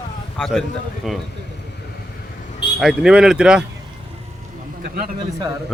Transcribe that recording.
ಆದ್ದರಿಂದ ಆಯ್ತು, ನೀವೇನು ಹೇಳ್ತೀರಾ? ಕರ್ನಾಟಕದಲ್ಲಿ ಸರ್.